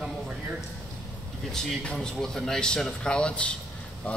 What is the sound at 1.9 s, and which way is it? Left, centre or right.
Speech, centre.